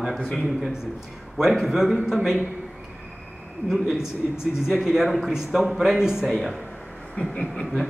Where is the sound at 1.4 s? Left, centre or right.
Centre.